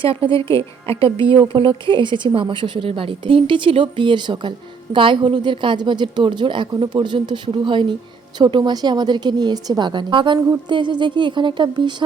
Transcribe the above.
আপনাদেরকে একটা বিয়ে উপলক্ষে এসেছি মামা শ্বশুরের বাড়িতে। দিনটি ছিল বিয়ের সকাল। গায়ে হলুদের কাজবাজের তোড়জোড় এখনো পর্যন্ত শুরু হয়নি। ছোট মাসি আমাদেরকে নিয়ে এসেছে বাগানে। বাগান ঘুরতে এসে দেখি এখানে একটা বিশাল